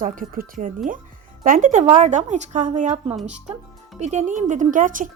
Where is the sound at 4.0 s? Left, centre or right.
Centre.